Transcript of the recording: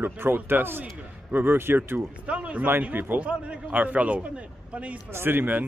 Protest, where we're here to remind people, our fellow city men.